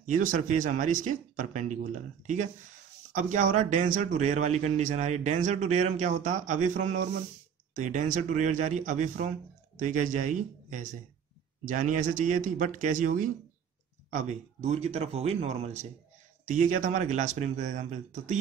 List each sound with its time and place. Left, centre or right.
0.0 s a man's voice: right